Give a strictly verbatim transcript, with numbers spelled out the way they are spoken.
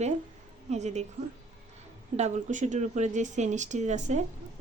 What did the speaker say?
এই যে দেখুন, ডাবল ক্রোশেটের উপরে যে চেন স্টিচ আছে।